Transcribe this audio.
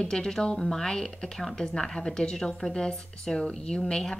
Digital, my account does not have a digital for this, so you may have